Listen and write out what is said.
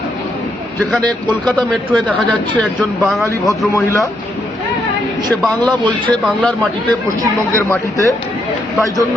যেখানে কলকাতা মেট্রোয় দেখা যাচ্ছে একজন বাঙালি ভদ্রমহিলা, সে বাংলা বলছে বাংলার মাটিতে, পশ্চিমবঙ্গের মাটিতে। তাই জন্য।